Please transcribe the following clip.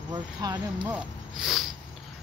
We're tying them up.